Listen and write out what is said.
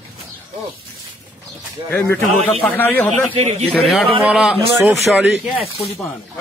ہے، مِٹھٕ ہوٚتَتھ پَکناو یہِ ہوٚتَتھ۔ رینٹہٕ مولا صوف شالی۔